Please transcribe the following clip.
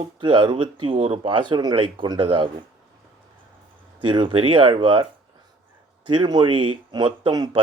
161 பாசுரங்களை கொண்டதாகும். திரு பெரியாழ்வார் திருமொழி மொத்தம்.